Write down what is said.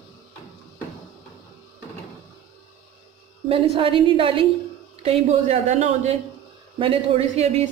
मैंने सारी नहीं डाली, कहीं बहुत ज़्यादा ना हो जाए। मैंने थोड़ी सी अभी।